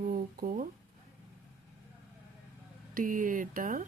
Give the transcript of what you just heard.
Theatre.